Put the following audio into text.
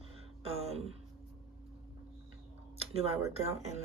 Do my workout and